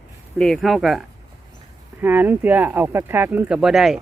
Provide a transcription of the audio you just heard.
เลขเฮาก็หาลางเทื่อเอาคักๆมันก็บ่ได้